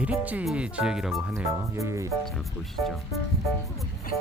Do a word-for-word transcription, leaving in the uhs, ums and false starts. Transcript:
매립지 지역이라고 하네요. 여기 자, 보시죠.